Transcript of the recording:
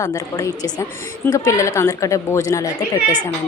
అందరు కూడా ఇచ్చేసాం. ఇంకా పిల్లలకి అందరికంటే భోజనాలు అయితే పెట్టేసామండి.